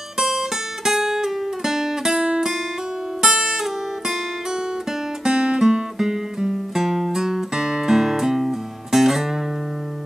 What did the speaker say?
(no speech)